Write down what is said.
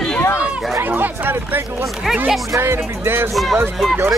Got one. I gotta think of what's the dude name to be dancing with Westbrook, yo.